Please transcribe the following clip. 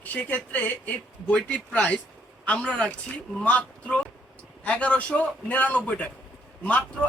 সেক্ষেত্রে এই বইটির প্রাইস আমরা রাখছি মাত্র 1199 টাকা, মাত্র।